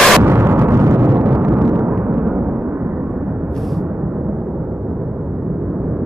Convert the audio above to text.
(no speech)